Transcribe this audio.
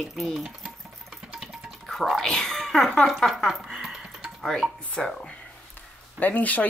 Make me cry. All right, so let me show